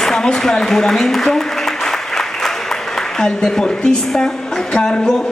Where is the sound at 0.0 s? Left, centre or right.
Centre.